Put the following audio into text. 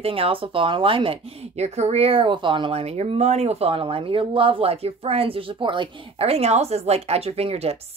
Everything else will fall in alignment. Your career will fall in alignment. Your money will fall in alignment. Your love life, your friends, your support, like everything else is like at your fingertips.